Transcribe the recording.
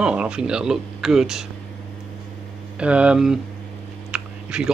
Oh, I think that'll look good. If you've got